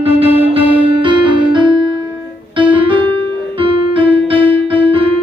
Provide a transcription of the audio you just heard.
(no speech)